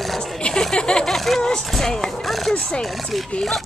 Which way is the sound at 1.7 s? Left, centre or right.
Centre.